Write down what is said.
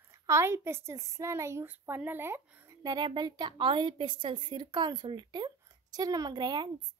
Oil பெஸ்டல்ஸ்லாம் நான் use பண்ணலை. நிறையா பேர்கிட்ட ஆயில் பெஸ்டல்ஸ் இருக்கான்னு சொல்லிட்டு சரி நம்ம கிரையான்ஸ்.